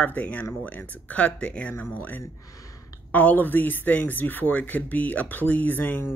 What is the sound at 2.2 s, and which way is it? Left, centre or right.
Speech, left.